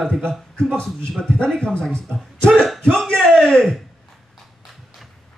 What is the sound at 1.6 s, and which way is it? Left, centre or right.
Speech, left.